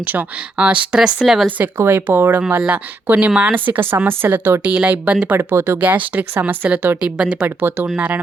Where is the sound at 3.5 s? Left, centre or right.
Right.